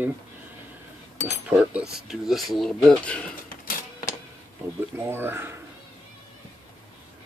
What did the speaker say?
This part, let's do this a little bit more.